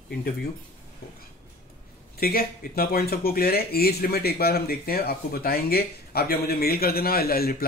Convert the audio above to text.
Interview होगा। ठीक है, इतना पॉइंट सबको क्लियर है। एज लिमिट एक बार हम देखते हैं, आपको बताएंगे, आप या मुझे मेल कर देना, I reply.